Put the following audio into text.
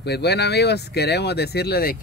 Pues bueno, amigos, queremos decirle de